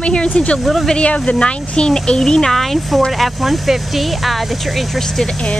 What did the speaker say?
I'm here and sent you a little video of the 1989 Ford F-150 that you're interested in.